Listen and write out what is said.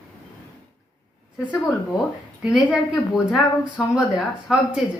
শেষে বলবো, টিনেজারকে বোঝা এবং সঙ্গ দেওয়া সবচেয়ে।